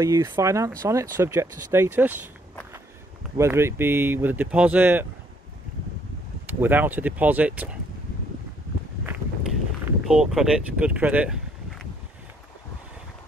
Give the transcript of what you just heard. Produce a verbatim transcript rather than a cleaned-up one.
You finance on it, subject to status, whether it be with a deposit, without a deposit, poor credit, good credit.